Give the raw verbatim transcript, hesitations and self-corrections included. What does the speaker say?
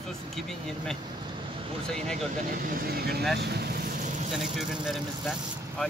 Ağustos iki bin yirmi Bursa İnegöl'den hepinize iyi günler. Bu seneki ürünlerimizden.